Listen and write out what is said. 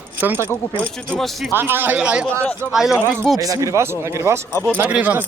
To bym taką kupił. Gościu, tu masz 50 I love big boobs. Ej, nagrywasz? Nagrywasz? Albo Nagrywam.